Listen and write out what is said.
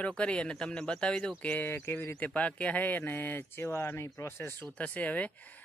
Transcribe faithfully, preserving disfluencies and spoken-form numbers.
કરી અને તમને બતાવી દઉં કે કેવી રીતે પાક્યા છે અને ચેવાની પ્રોસેસ શું થશે હવે.